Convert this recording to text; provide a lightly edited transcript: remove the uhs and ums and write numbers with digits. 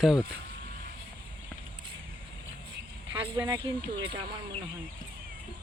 হবে তো। থাকবে না কিন্তু, এটা আমার মনে হয়।